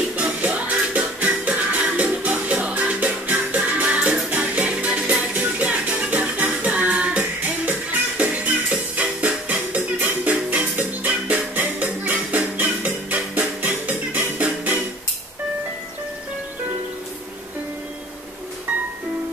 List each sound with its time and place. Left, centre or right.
0.1 s music: right